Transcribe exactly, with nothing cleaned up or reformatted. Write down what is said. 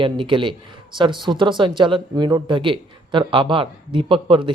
यांनी केले. सर सूत्रसंचालन विनोद ढगे तर आभार दीपक परदेशी.